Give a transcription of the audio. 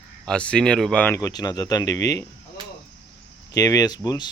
ఆ సీనియర్ విభాగానికి వచ్చిన జత అండి ఇవి. KVS bulls.